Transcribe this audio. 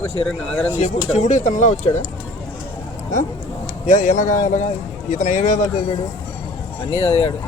శరీరం ఆధారం తీసుకుంటాడు. శివుడు ఇతనిలా వచ్చాడా? ఎలాగా ఇతను ఏ వేదాలు చదివాడు? అన్నీ చదివాడు.